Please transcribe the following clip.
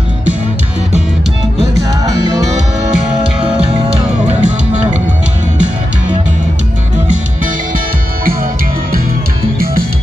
Wethando.